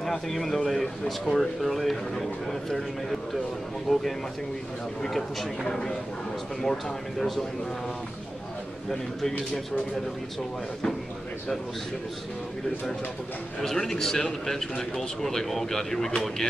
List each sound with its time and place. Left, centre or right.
0.0 s a man's voice: centre
3.9 s speech: left
5.1 s speech: centre
5.7 s a man's voice: centre
13.6 s a man's voice: centre